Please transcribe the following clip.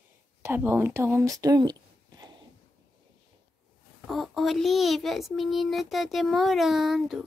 Tá bom, então vamos dormir. Ô, Olivia, as meninas tá demorando.